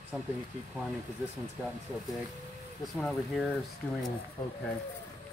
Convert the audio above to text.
Something to keep climbing because this one's gotten so big. This one over here is doing okay.